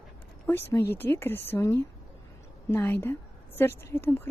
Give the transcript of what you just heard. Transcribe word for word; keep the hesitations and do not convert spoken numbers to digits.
Ось мої дві красуні. Найда з артритом.